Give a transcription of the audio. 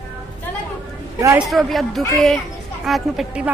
Guys तो अभी अद्दू के हाथ में पट्टी।